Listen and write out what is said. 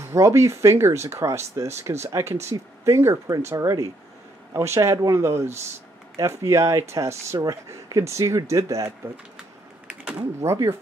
Grubby fingers across this because I can see fingerprints already. I wish I had one of those FBI tests or I could see who did that, but don't rub your